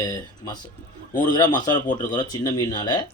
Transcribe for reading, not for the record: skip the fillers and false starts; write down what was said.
100 gram masala போட்டிருக்கிறோம் சின்ன மீனால்.